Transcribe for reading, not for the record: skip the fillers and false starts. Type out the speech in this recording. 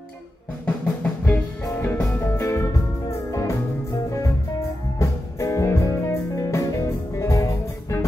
(no speech)